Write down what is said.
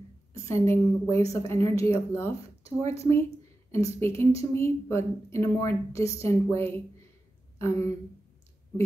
Sending waves of energy of love towards me and speaking to me, but in a more distant way.